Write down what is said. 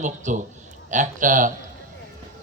মুক্ত একটা।